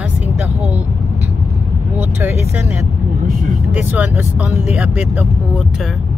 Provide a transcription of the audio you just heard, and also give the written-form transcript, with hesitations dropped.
Sing the whole water, isn't it? Well, this one is only a bit of water.